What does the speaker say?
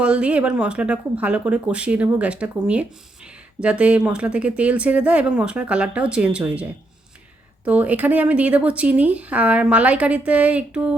জল দিয়ে এবার মশলাটা খুব ভালো করে কষিয়ে নেবো গ্যাসটা কমিয়ে, যাতে মশলা থেকে তেল ছেড়ে দেয় এবং মশলার কালারটাও চেঞ্জ হয়ে যায়। তো এখানে আমি দিয়ে দেবো চিনি। আর মালাইকারিতে একটু